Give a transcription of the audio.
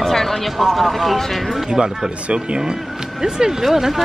Turn on your post notifications. You about to put a silky on? This is yours. That's